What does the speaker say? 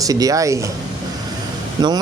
CDI. Nung